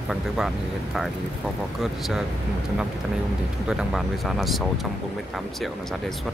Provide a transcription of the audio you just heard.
Vâng thưa bạn, thì hiện tại thì Ford Focus 1.5 Titanium thì chúng tôi đang bán với giá là 648 triệu là giá đề xuất.